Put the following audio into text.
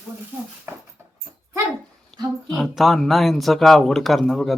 आता अण्णा यांचं का आवड करणार बघा.